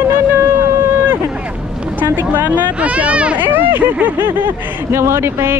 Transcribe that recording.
Nunu. Cantik banget, Masya Allah. Nggak mau dipegang.